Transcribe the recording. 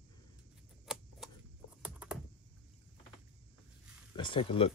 Let's take a look.